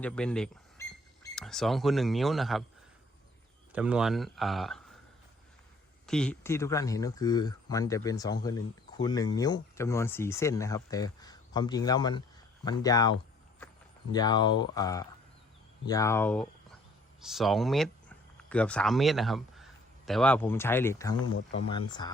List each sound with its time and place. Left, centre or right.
0.0 s speech: centre
3.7 s speech: centre
6.1 s speech: centre
21.2 s speech: left
21.7 s speech: centre